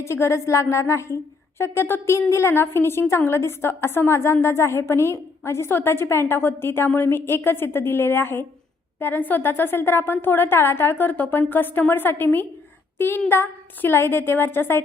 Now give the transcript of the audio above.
गरज लागणार नाही. शक्यतो 3 दिलं ना फिनिशिंग चांगलं दिसतं असं माझा अंदाज आहे. पण ही माझी स्वतःची पॅन्ट होती, त्यामुळे मी एकच इथं दिलेले आहे. कारण स्वतःचं असेल तर आपण थोडं टाळाटाळ करतो, पण कस्टमरसाठी मी 3दा शिलाई देते वरच्या साईड.